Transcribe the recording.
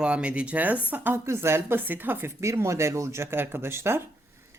Devam edeceğiz. Güzel, basit, hafif bir model olacak arkadaşlar.